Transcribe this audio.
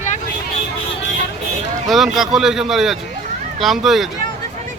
এখন কাকলি এখানে দাঁড়িয়ে আছে, ক্লান্ত হয়ে গেছে।